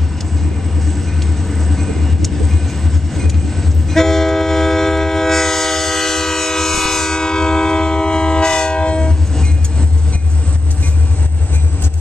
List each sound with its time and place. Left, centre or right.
0.8 s vehicle: centre
3.2 s train: centre